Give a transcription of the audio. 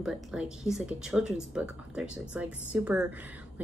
But like he's like a children's book author, so it's like super like